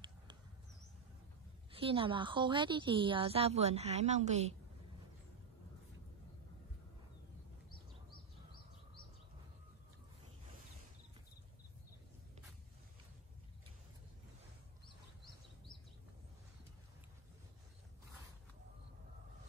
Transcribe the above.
Khi nào mà khô hết ý thì ra vườn hái mang về.